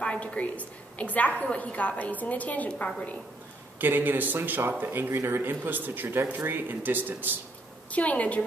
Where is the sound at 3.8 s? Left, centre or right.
Right.